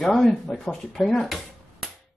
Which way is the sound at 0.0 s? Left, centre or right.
Centre.